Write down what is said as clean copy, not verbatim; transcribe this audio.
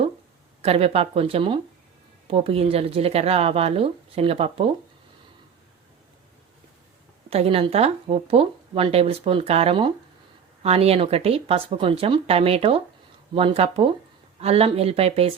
కరివేపాకు కొంచెము, పోపు గింజలు, జీలకర్ర, ఆవాలు, శనగపప్పు, తగినంత ఉప్పు, 1 టేబుల్ స్పూన్ కారము, ఆనియన్ ఒకటి, పసుపు కొంచెం, టమాటో 1 కప్పు, అల్లం ఎల్లిపాయ పేస్ట్.